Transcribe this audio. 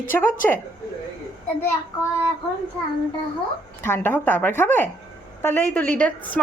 ইচ্ছা করছে? এখন ঠান্ডা হোক। ঠান্ডা হোক তারপর খাবে। তাহলে এই তো লিডার।